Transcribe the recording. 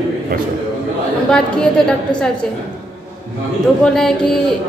अच्छा। हम बात किए थे डॉक्टर साहब से, तो बोल रहे हैं कि।